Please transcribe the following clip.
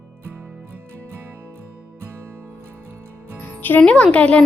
చూడండి, వంకాయలు.